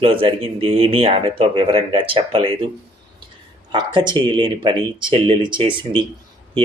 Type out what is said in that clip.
జరిగింది ఏమీ ఆమెతో వివరంగా చెప్పలేదు. అక్క చేయలేని పని చెల్లెలు చేసింది.